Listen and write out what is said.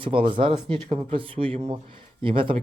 Зараз нічками працюємо, і ми там.